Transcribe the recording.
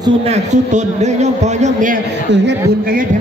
สู่นาคสู่ต้นเด้อ โยมพ่อโยมแม่ เฮ็ดบุญก็เฮ็ดให้